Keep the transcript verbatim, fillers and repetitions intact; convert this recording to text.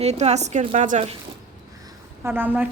এই তো আজকের বাজার। আর আমরা।